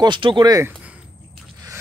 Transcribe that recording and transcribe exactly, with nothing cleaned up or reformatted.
কষ্ট করে।